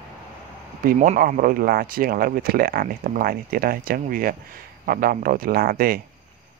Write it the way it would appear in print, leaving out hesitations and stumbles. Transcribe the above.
ពីមុនអស់100ដុល្លារជាងឥឡូវវាធ្លាក់អានេះតម្លៃនេះទៀតហើយអញ្ចឹងវាអត់ដល់100ដុល្លារទេ។